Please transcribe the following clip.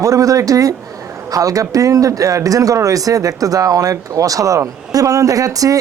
কাপড়ের ভিতরে একটি হালকা প্রিন্ট ডিজাইন করা রয়েছে, দেখতে যা অনেক অসাধারণ। এই পাঞ্জাবি দেখাচ্ছি।